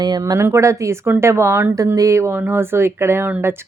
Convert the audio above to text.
మనం కూడా తీసుకుంటే బాగుంటుంది, ఓన్ హౌస్ ఇక్కడే ఉండొచ్చు.